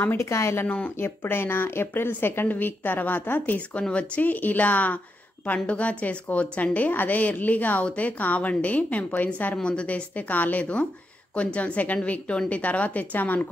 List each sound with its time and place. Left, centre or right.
0.0 s speech: left
0.3 s speech: left
0.7 s a woman's voice: left
0.9 s a woman's voice: left